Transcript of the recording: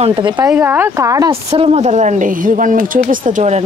ఉంటుంది. పైగా కాడ అస్సలు ముదరదండి. ఇదిగోండి మీకు చూపిస్తా చూడండి.